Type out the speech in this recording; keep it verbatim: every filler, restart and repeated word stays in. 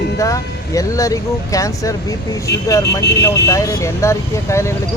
ಇಂದ ಎಲ್ಲರಿಗೂ cancer, B P, sugar, ಮಂಡಿ ನೋವು, ಥೈರಾಯ್ಡ್ ಎಲ್ಲ ರೀತಿಯ ಕಾಯಿಲೆಗಳಿಗೂ.